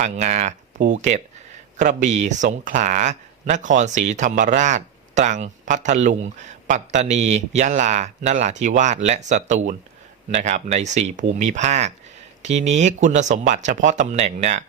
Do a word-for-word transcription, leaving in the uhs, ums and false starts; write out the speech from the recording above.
พังงา ภูเก็ต กระบี่ สงขลา นครศรีธรรมราช ตรัง พัทลุง ปัตตานี ยะลา นราธิวาส และสตูลนะครับ ใน สี่ ภูมิภาค ทีนี้คุณสมบัติเฉพาะตำแหน่งเนี่ย